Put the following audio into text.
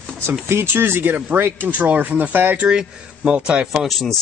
Some features: you get a brake controller from the factory, multi-function